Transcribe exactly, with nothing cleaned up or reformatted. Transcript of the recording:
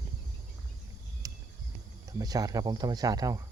ธรรมชาติครับผมธรรมชาติเท่า